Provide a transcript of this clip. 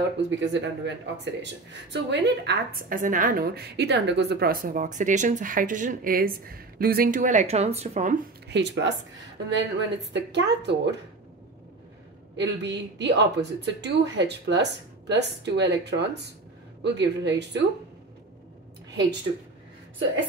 Was because it underwent oxidation. So when it acts as an anode, it undergoes the process of oxidation. So hydrogen is losing 2 electrons to form H plus. And then when it's the cathode, it'll be the opposite. So 2H plus plus 2 electrons will give rise to H2. So